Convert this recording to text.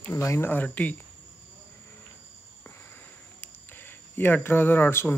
9RT। ये 18,800।